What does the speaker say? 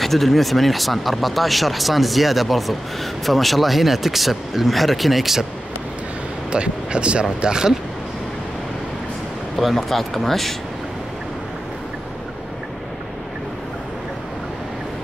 حدود ال 180 حصان، 14 حصان زيادة برضو. فما شاء الله هنا تكسب، المحرك هنا يكسب. طيب هذه السيارة من الداخل، طبعا مقاعد قماش.